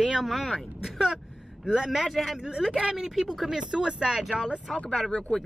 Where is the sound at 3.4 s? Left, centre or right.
Centre.